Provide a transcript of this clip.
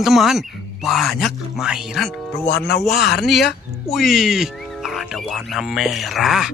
Teman, banyak mainan berwarna-warni ya. Wih, ada warna merah.